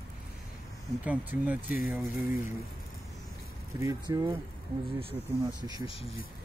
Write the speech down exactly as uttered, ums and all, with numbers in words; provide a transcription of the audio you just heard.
Вон там в темноте я уже вижу третьего. Вот здесь вот у нас еще сидит.